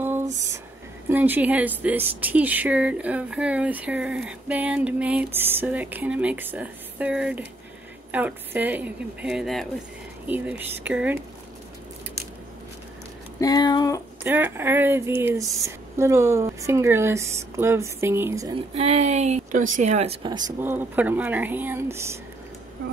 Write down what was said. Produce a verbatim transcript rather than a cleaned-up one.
And then she has this t-shirt of her with her bandmates, so that kind of makes a third outfit. You can pair that with either skirt. Now, there are these little fingerless glove thingies, and I don't see how it's possible to put them on her hands.